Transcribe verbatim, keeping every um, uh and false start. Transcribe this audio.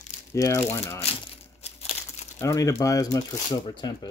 Yeah, why not? I don't need to buy as much for Silver Tempest.